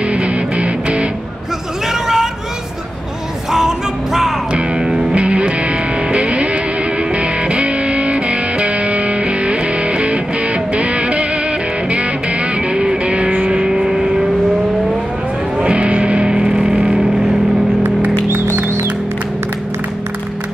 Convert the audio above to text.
'Cause the little red rooster's on the prowl.